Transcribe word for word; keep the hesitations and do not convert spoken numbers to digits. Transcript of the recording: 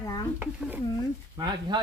มากินข้าว.